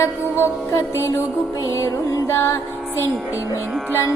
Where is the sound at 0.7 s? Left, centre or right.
Left.